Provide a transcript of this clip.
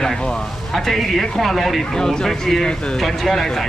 啊，这伊伫咧看路人有欲伊的专车来载。